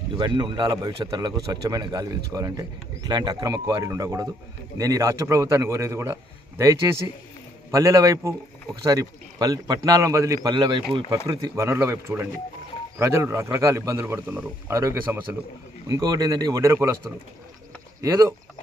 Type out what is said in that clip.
ఇవన్నీ ఉండాల భవిష్యత్తులకు స్వచ్ఛమైన గాలి పీల్చుకోవాలంటే ఇట్లాంటి అక్రమ క్వారీలు ఉండకూడదు. నేను ఈ రాష్ట్ర ప్రభుత్వాన్ని కోరేది కూడా, దయచేసి పల్లెల వైపు ఒకసారి పట్టణాలను బదిలీ పల్లెల వైపు, ప్రకృతి వనరుల వైపు చూడండి. ప్రజలు రకరకాల ఇబ్బందులు పడుతున్నారు, ఆరోగ్య సమస్యలు. ఇంకొకటి ఏంటంటే వడ్డెర కులస్తులు ఏదో.